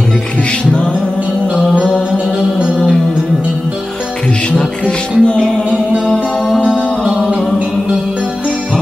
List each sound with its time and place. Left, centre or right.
4.8 s music: left
7.2 s music: right